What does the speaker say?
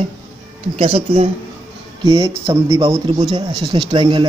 तो कह सकते हैं कि एक समद्विबाहु त्रिभुज है, आइसोसेलेस ट्रायंगल।